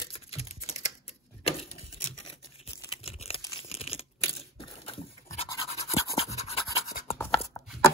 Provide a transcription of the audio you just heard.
(no speech)